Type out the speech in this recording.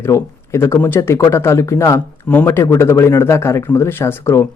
ಇದಕ್ಕೂ ಮುಂಚೆ ತಿಕೋಟ ತಾಲೂಕಿನ ಮೊಮ್ಮಟೆಗುಡ್ಡದ ಬಳಿ ನಡೆದ ಕಾರ್ಯಕ್ರಮದಲ್ಲಿ ಶಾಸಕರು.